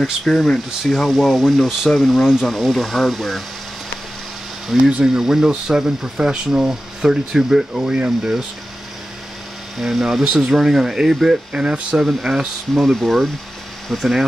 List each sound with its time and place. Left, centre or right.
0.2 s speech: centre
4.7 s speech: centre
5.0 s speech: centre
7.8 s speech: centre
9.8 s speech: centre
11.5 s speech: right; by 14.1 s centre